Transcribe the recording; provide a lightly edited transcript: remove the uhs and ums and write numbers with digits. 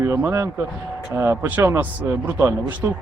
Романенко почав нас брутально виштовхувати.